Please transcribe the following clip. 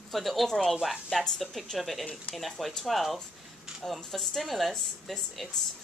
For the overall WAP, that's the picture of it in FY12. For stimulus, it's